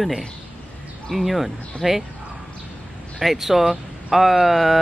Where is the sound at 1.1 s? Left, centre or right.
Centre.